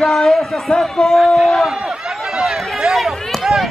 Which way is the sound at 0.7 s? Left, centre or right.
Centre.